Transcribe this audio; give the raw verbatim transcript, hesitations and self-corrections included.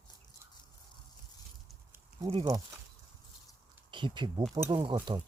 뿌리가 깊이 못 보던 것 같아.